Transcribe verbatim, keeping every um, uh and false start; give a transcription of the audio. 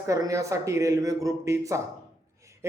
करण्यासाठी railway group डीचा.